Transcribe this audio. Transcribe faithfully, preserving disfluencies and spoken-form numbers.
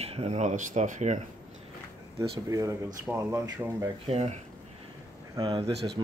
And all the stuff here. This will be like a small lunchroom back here. Uh, this is